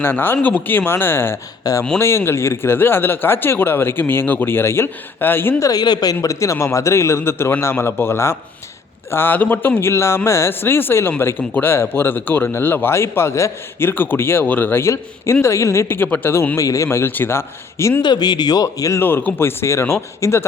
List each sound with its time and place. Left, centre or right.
0.0 s a man's voice: left
1.7 s a man's voice: left
2.0 s a man's voice: left
5.5 s a man's voice: left
5.8 s a man's voice: left
16.6 s a man's voice: left
18.0 s speech: left
18.9 s a man's voice: left